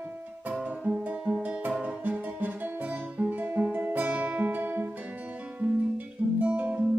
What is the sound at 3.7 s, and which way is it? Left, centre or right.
Guitar, right.